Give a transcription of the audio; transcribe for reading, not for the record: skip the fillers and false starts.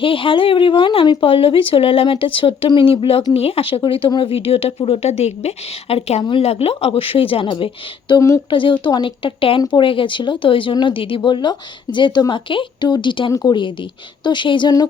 হে hello everyone, আমি পল্লবী, চলে এলাম একটা ছোট্ট মিনি ব্লগ নিয়ে। আশা করি তোমরা ভিডিওটা পুরোটা দেখবে আর কেমন লাগলো অবশ্যই জানাবে। তো মুখটা যেহেতু অনেকটা ট্যান পড়ে গেছিলো, তো ওই জন্য দিদি বলল যে তোমাকে একটু ডিট্যান করিয়ে দিই। তো সেই জন্য।